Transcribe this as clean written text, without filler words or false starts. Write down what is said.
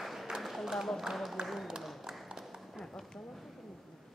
Шунда алып барып йөри инде менә.